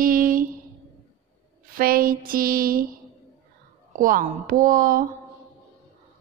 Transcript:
飞机，广播。